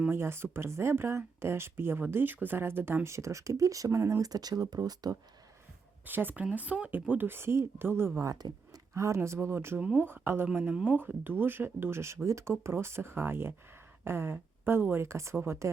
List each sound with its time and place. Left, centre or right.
0.1 s speech: right
4.3 s speech: right
6.1 s speech: right
7.1 s speech: right
8.2 s speech: right
9.0 s speech: right
9.7 s speech: right